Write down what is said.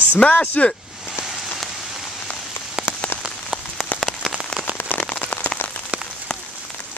Smash it!